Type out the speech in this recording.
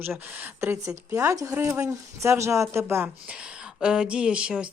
Вже 35 гривень. Це вже АТБ. Діє ще ось.